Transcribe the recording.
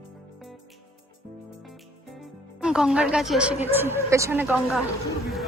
গঙ্গার কাছে এসে গেছি, পেছনে গঙ্গা।